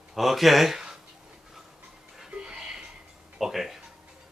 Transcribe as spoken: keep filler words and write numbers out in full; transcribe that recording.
Okay. Okay.